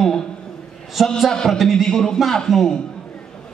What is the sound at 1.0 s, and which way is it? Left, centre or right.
A man's voice, centre.